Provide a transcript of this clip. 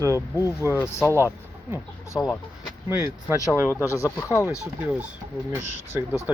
Був салат. Ну, салат. Ми спочатку його навіть запихали сюди, ось між цих.